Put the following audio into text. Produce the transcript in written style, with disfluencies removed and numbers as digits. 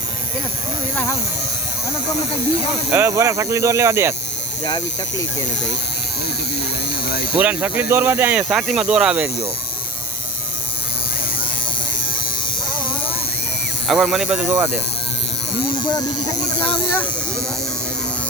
હવે ભોરા સકલી દોર લેવા દે. જે આવી તકલીફ છે ને ભાઈ. પુરાણ સકલી દોરવા દે, અહીંયા સાચીમાં દોર આવે રહ્યો. આગળ મને બધું જોવા દે. બીજી સકલી ક્યાં આવે?